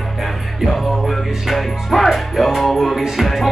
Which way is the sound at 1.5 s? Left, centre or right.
Centre.